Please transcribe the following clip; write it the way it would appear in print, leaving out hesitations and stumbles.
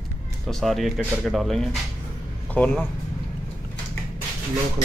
तो सारी एक एक करके डालेंगे। खोलना।